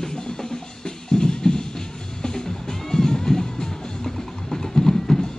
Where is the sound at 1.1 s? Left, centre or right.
Left.